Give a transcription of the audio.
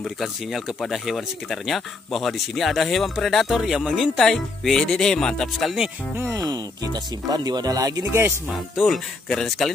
Memberikan sinyal kepada hewan sekitarnya bahwa di sini ada hewan predator yang mengintai. Wih, mantap sekali nih. Kita simpan di wadah lagi nih guys. Mantul, keren sekali.